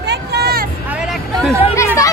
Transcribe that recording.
A ver, acá.